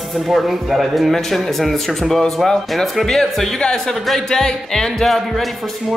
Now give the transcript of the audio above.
It's important that I didn't mention is in the description below as well. And that's gonna be it. So you guys have a great day and be ready for some more.